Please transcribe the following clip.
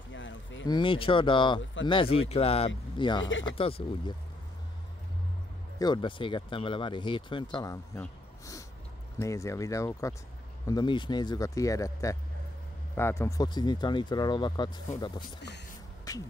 Micsoda mezitláb. Ja, hát az úgy. Jót beszélgettem vele, várj, hétfőn talán? Ja. Nézi a videókat. Mondom, mi is nézzük a tiédet, te. Látom, focizni tanítod a lovakat. Oda basztak.